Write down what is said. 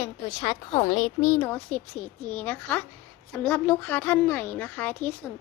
ยนตัวชาร์จของ Redmi Note 10 4G นะคะสำหรับลูกค้าท่านไหนนะคะที่สน